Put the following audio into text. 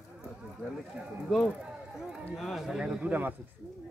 দুটা মাছ।